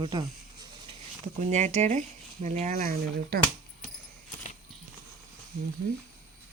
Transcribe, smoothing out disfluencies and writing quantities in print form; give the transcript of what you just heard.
കേട്ടോ. അപ്പോൾ കുഞ്ഞാറ്റയുടെ മലയാളമാണിത് കേട്ടോ.